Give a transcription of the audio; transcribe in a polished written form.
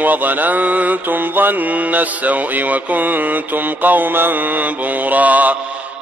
وظننتم ظن السوء وكنتم قوما بورا.